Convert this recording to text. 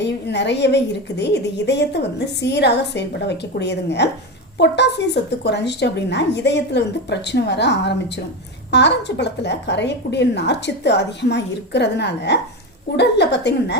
நிறையவே இருக்குது. இது இதயத்தை வந்து சீராக செயல்பட வைக்கக்கூடியதுங்க. பொட்டாசியம் சத்து குறைஞ்சிச்சு அப்படின்னா இதயத்தில் வந்து பிரச்சனை வர ஆரம்பிச்சிடும். ஆரஞ்சு பழத்தில் கரையக்கூடிய நார்ச்சத்து அதிகமாக இருக்கிறதுனால உடலில் பார்த்திங்கன்னா